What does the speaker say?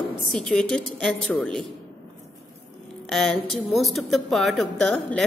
Situated anteriorly, and most of the part of the